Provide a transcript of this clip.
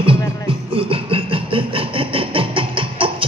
Wireless.